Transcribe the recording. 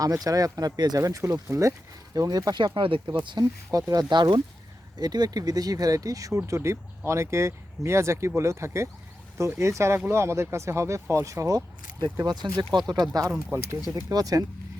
আমের চারাই আপনারা পেয়ে যাবেন সুলভ মূল্যে। এবং এ পাশে আপনারা দেখতে পাচ্ছেন কতটা দারুণ, এটিও একটি বিদেশি ভ্যারাইটি সূর্যদ্বীপ, অনেকে মিয়াজাকি বলেও থাকে। তো এই চারাগুলো আমাদের কাছে হবে ফলসহ। দেখতে পাচ্ছেন যে কতটা দারুণ কোয়ালিটি, যে দেখতে পাচ্ছেন।